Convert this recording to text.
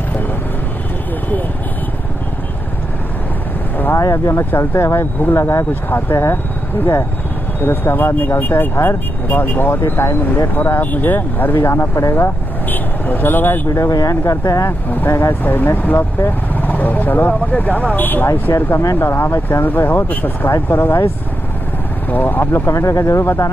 चलो तो भाई अभी हम लोग चलते हैं भाई, भूख लगा है, कुछ खाते हैं, ठीक है। फिर उसके बाद निकलते हैं घर, because बहुत ही टाइम लेट हो रहा है, अब मुझे घर भी जाना पड़ेगा। तो चलो गाइस वीडियो को एंड करते हैं, मिलते हैं guys next blog पे। तो चलो like share comment, और हाँ भाई चैनल पे हो तो सब्सक्राइब करो गाइस। तो आप लोग कमेंट करके ज़रूर बताना।